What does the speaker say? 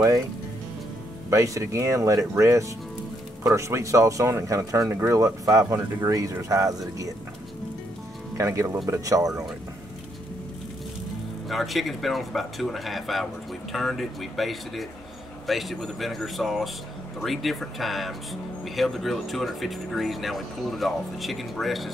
Baste it again, let it rest, put our sweet sauce on it, and kind of turn the grill up to 500 degrees or as high as it'll get. Kind of get a little bit of char on it. Now our chicken's been on for about 2.5 hours. We've turned it, we basted it with a vinegar sauce 3 different times. We held the grill at 250 degrees. Now we pulled it off. The chicken breast is